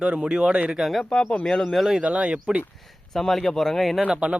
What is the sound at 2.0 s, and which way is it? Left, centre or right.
Speech, right.